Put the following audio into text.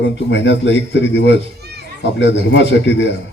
परंतु महिन्यातला एक तरी दिवस आपल्या धर्मासाठी द्या.